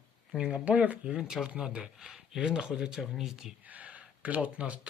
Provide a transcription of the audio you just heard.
Ні набоїв, і він чорт зна де. І він знаходиться в гнізді. Пілот у нас.